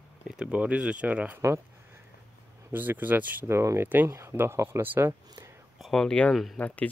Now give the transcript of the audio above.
E'tiboringiz uchun rahmat. Bizni kuzatishda davom eting. Xudo xohlasa qolgan natija.